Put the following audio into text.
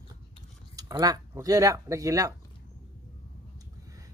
เอาละโอเคแล้วได้กินแล้ว